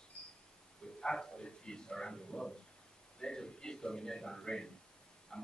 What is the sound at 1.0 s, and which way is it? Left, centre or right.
A man's voice, centre.